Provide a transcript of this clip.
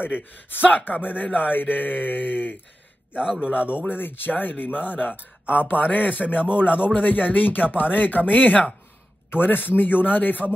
Aire. Sácame del aire. Diablo, la doble de Yailin, mana. Aparece, mi amor, la doble de Yailin, que aparezca, mi hija. Tú eres millonaria y famosa.